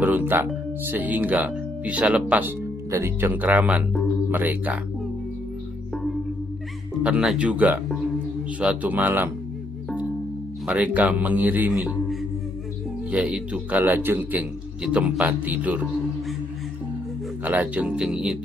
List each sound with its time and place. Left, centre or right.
0.0 s speech: right
7.0 s music: centre
7.3 s speech: centre
10.7 s speech: right
13.1 s speech: centre
13.7 s speech: right
14.8 s speech: centre
17.5 s speech: right
17.8 s music: centre